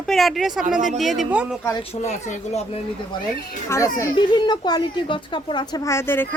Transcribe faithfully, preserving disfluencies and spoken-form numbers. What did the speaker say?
Address আপনাদের দিয়ে দিব। অন্য কালেকশন আছে, এগুলো আপনি নিতে পারেন, ঠিক আর আছে? বিভিন্ন কোয়ালিটি গজ কাপড় আছে ভাইয়াদের এখানে।